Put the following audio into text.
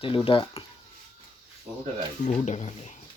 ওটা বহু টাকা। বহু টাকা।